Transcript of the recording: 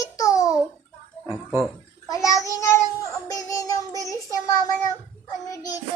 Ito. Opo. Palagi na lang bili ng bilis ni mama ng ano dito.